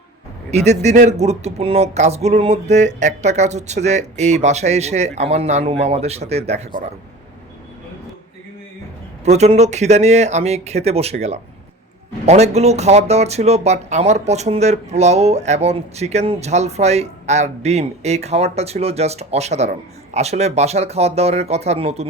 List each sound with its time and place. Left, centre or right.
0.5 s speech: right
9.2 s speech: right